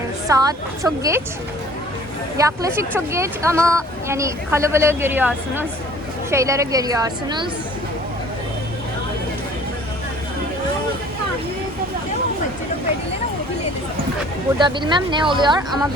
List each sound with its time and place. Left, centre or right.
0.3 s speech: centre
2.4 s speech: centre
14.6 s speech: centre